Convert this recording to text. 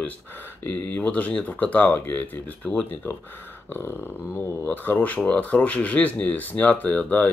Есть его даже нету в каталоге, этих беспилотников. Ну, от хорошей жизни снятые, да.